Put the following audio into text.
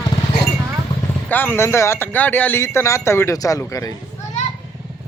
काम धंदा. आता गाडी आली इथं ना, आता व्हिडिओ चालू करायली.